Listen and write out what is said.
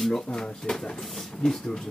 Senza distruggere.